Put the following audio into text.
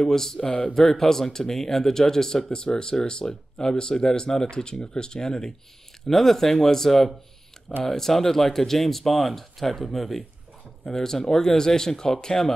It was very puzzling to me, and the judges took this very seriously. Obviously, that is not a teaching of Christianity. Another thing was it sounded like a James Bond type of movie. And there's an organization called CAMA.